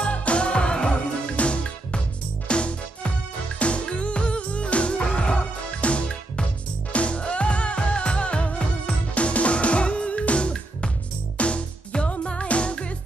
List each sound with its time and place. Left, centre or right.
0.0 s music: left